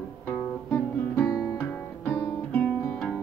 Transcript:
(no speech)